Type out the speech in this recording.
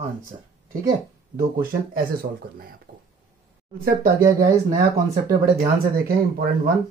Answer. ठीक है, दो क्वेश्चन ऐसे सॉल्व करना है आपको। कॉन्सेप्ट आ गया गाइस, नया कॉन्सेप्ट है, बड़े ध्यान से देखें, इंपॉर्टेंट वन।